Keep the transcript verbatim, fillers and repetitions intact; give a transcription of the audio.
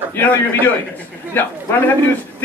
You know you're gonna be doing this. No, what I'm gonna have you do is